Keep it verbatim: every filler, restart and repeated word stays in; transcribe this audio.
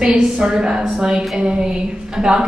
Space sort of as like a, a balcony.